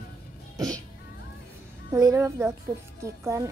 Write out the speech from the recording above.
The leader of the Otsutsuki clan.